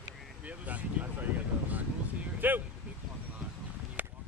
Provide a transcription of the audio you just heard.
We have a That's right, you guys are. Schools here. 2. Like the big parking lot, and you walk.